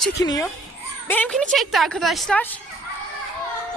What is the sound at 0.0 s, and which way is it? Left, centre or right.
A woman's voice, centre.